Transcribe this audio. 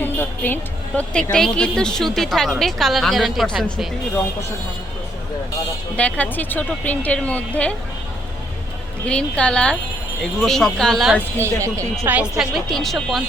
সুন্দর প্রিন্ট, প্রত্যেকটাই কিন্তু সুতি থাকবে, কালার গ্যারান্টি থাকবে। রং কষের 100% গ্যারান্টি। দেখাচ্ছি ছোট প্রিন্টের মধ্যে গ্রিন কালার, এগুলো সবগুলো প্রাইস কিন্তু এখন প্রাইস থাকবে 350।